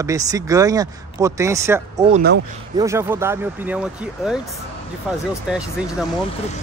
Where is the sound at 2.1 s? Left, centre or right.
Right.